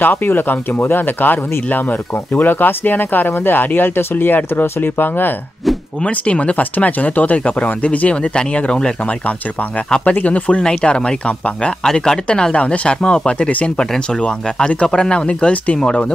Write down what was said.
Top வியூல காமிக்கும் போது அந்த கார் வந்து இல்லாம இருக்கும். இவ்வளவு காஸ்ட்லியான காரை வந்து அடியாள்கிட்ட சொல்லியே எடுத்துட்டு வர சொல்லியிருப்பாங்க. உமன்ஸ் டீம் வந்து ஃபர்ஸ்ட் மேட்ச் வந்து தோத்ததுக்கு அப்புறம் வந்து விஜய் வந்து தனியாக கிரவுண்ட்ல இருக்க மாதிரி காமிச்சிருப்பாங்க. அப்போதைக்கு வந்து ஃபுல் நைட் ஆற மாதிரி காமிப்பாங்க. அதுக்கு அடுத்த நாள் தான் வந்து சர்மாவை பார்த்து ரிசைன் பண்றேன்னு சொல்லுவாங்க. அதுக்கப்புறம் தான் வந்து கேர்ள்ஸ் டீமோட வந்து